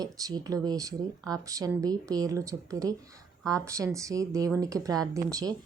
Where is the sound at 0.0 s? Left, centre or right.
Centre.